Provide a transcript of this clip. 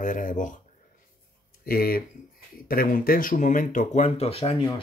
Madera de boj. Pregunté en su momento cuántos años.